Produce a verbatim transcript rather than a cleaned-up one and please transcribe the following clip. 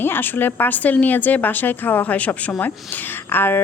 আসলে পার্সেল নিয়ে যেয়ে বাসায় খাওয়া হয় সব সময়। আর।